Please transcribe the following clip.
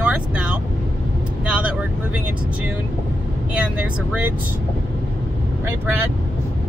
North now that we're moving into June, and there's a ridge, right, Brad?